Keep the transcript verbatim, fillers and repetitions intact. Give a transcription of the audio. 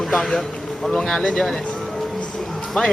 คุณตองเยอะคนโรงงานเล่นเยอะเนี่ย ไม่